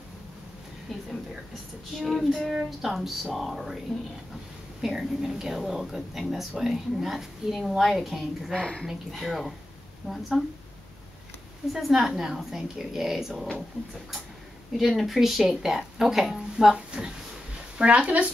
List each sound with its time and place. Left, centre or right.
2.0 s speech: centre
4.8 s speech: centre
8.5 s speech: centre
8.8 s speech: centre
11.7 s speech: centre
14.8 s speech: centre
16.7 s speech: centre